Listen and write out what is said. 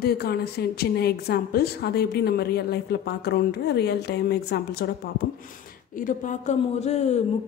இதுக்கான சின்ன எக்ஸாம்பிள்ஸ், அதை எப்படி நம்ம ரியல் லைஃப்பில் பார்க்குறோன்ற ரியல் டைம் எக்ஸாம்பிள்ஸோட பார்ப்போம். இதை பார்க்கும் போது.